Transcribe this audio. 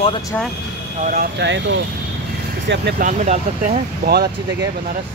बहुत अच्छा है और आप चाहें तो इसे अपने प्लान में डाल सकते हैं। बहुत अच्छी जगह है बनारस।